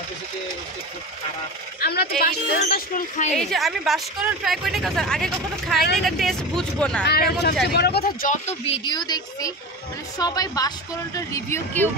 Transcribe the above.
আমরা তো বাঁশকরল টাশকরল খাই। এই যে আমি বাঁশকরল ট্রাই করিনি, কারণ আগে কখনো খাইনি, এটা টেস্ট বুঝবো না কেমন। সবচেয়ে বড় কথা, যত ভিডিও দেখছি মানে সবাই বাঁশকরলটার রিভিউ কেউ।